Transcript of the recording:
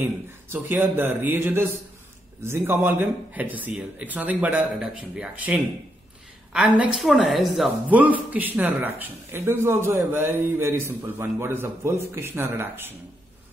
So here the reagent is zinc amalgam HCl. It's nothing but a reduction reaction. And next one is the Wolff-Kishner reduction. It is also a very, very simple one. What is the Wolff-Kishner reduction?